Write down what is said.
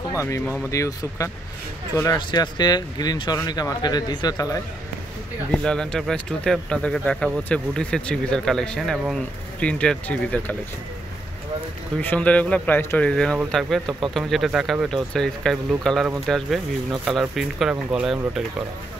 আমি মোহাম্মদ ইউসুফ খান চলে আসছি আজকে গ্রিন স্মরণিকা মার্কেটের দ্বিতীয় তলায় বিলাল এন্টারপ্রাইজ 2-তে। আপনাদেরকে দেখাবো হচ্ছে বুটিক্সের থ্রি পিসের কালেকশন এবং প্রিন্টের থ্রি পিসের কালেকশন। খুবই সুন্দর এগুলো, প্রাইসটা রিজনেবল থাকবে। তো প্রথমে যেটা দেখাবো এটা হচ্ছে স্কাই ব্লু কালারের মধ্যে আসবে, বিভিন্ন কালার প্রিন্ট করা এবং গলায় এমব্রয়ডারি করা।